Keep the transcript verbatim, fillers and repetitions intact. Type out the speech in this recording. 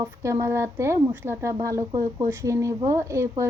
Of ক্যামেরাতে মশলাটা ভালো করে কষিয়ে নিব। এরপর।